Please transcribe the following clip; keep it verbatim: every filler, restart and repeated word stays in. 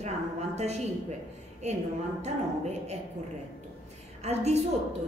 Tra novantacinque e novantanove è corretto. Al di sotto